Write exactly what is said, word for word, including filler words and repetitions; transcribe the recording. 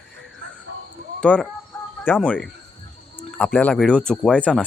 तर त्यामुळे आपल्याला व्हिडिओ चुकवायचा नसेल.